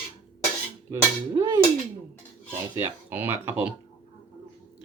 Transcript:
เอ้ย ของเสียบของมากครับผม